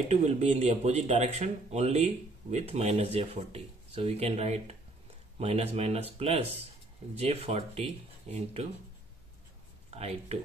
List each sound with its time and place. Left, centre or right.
0.1 s speech: right
9.9 s speech: right